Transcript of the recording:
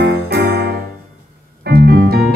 (no speech)